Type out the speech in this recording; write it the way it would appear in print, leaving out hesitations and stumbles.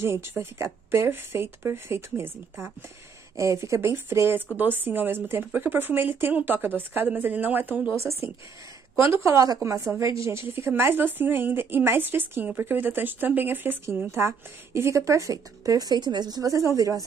Gente, vai ficar perfeito, perfeito mesmo, tá? Fica bem fresco, docinho ao mesmo tempo, porque o perfume ele tem um toque adocicado, mas ele não é tão doce assim. Quando coloca com maçã verde, gente, ele fica mais docinho ainda e mais fresquinho, porque o hidratante também é fresquinho, tá? E fica perfeito, perfeito mesmo. Se vocês não viram essa